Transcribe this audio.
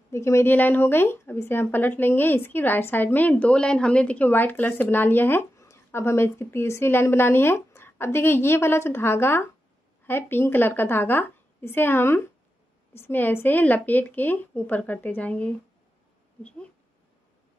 देखिए मेरी ये लाइन हो गई। अब इसे हम पलट लेंगे। इसकी राइट साइड में दो लाइन हमने देखिए वाइट कलर से बना लिया है। अब हमें इसकी तीसरी लाइन बनानी है। अब देखिए ये वाला जो धागा है पिंक कलर का धागा, इसे हम इसमें ऐसे लपेट के ऊपर करते जाएंगे। देखिए।